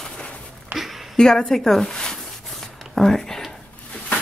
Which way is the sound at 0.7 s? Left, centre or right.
Right.